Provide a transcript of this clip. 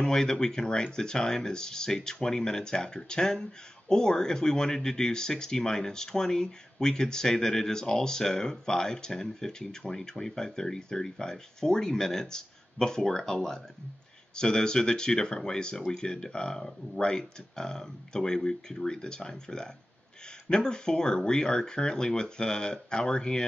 One way that we can write the time is to say 20 minutes after 10, or if we wanted to do 60 minus 20, we could say that it is also 5, 10, 15, 20, 25, 30, 35, 40 minutes before 11. So those are the two different ways that we could write the way we could read the time for that. Number four, we are currently with the hour hand.